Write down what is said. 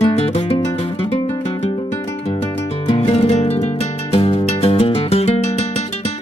(no speech)